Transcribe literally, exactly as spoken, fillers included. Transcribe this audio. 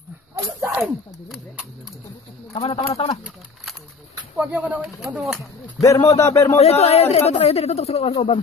Tama na, tama na, tama na. Huwag yung ano. Bermuda, Bermuda. Ay, ito, ay, ito, ito, ito, ito, ito, ito, ito,